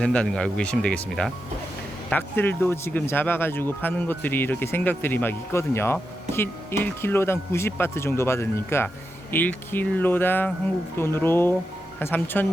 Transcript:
된다는 거 알고 계시면 되겠습니다. 닭들도 지금 잡아가지고 파는 것들이 이렇게 생닭들이 막 있거든요. 1kg당 90바트 정도 받으니까 1kg당 한국 돈으로 한 3,000.